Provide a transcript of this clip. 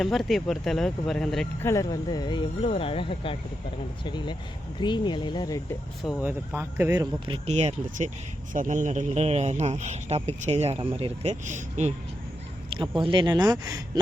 செம்பருத்தியை பொறுத்த அளவுக்கு பாருங்கள், அந்த ரெட் கலர் வந்து எவ்வளோ ஒரு அழகாக காட்டுது பாருங்கள். அந்த செடியில் க்ரீன் இலையில ரெட்டு. ஸோ அதை பார்க்கவே ரொம்ப ப்ரிட்டியாக இருந்துச்சு. ஸோ அதனால் நடுவில் நான் டாபிக் சேஞ்ச் ஆகிற மாதிரி இருக்குது. அப்போ வந்து என்னென்னா,